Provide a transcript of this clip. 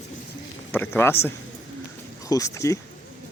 Прикраси, хустки.